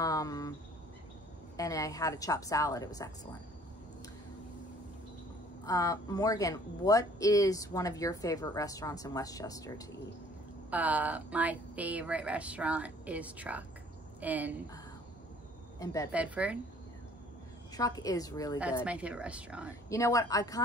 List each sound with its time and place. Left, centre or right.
0.0 s a sound: centre
1.6 s speech: centre
5.7 s speech: centre
10.7 s speech: centre
15.8 s speech: centre
16.1 s speech: centre
17.7 s speech: centre
18.9 s speech: centre
19.9 s speech: centre